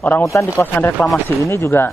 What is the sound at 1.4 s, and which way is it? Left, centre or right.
Speech, left.